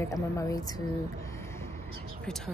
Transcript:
I'm on my way to Pretoria.